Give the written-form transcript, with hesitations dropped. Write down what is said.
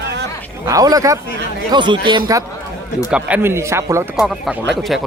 เอาละครับ เข้าสู่เกมครับ อยู่กับแอดมินชาร์ปคนรักตะกร้อครับฝากกดไลค์กดแชร์กด